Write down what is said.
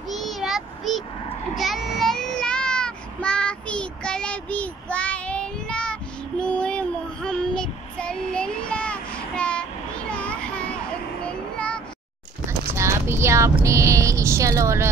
रब्बी जल्लल्लाह मा फी कल्बी ग़ैरुल्लाह नूर मोहम्मद सल्लल्लाह ला इलाहा इल्लल्लाह। अच्छा, अभी ये आपने ईशल और।